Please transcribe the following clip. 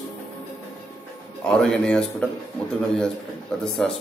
Arogyani hospital, Muthuganapathi hospital, Bethesda.